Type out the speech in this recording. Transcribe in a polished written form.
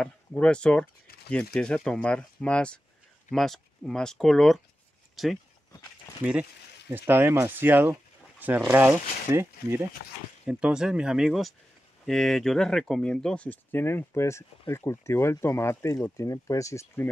Gruesor y empiece a tomar más color, ¿sí? Mire, está demasiado cerrado, ¿sí? Mire, entonces, mis amigos, yo les recomiendo, si ustedes tienen pues el cultivo del tomate y lo tienen pues, si es primer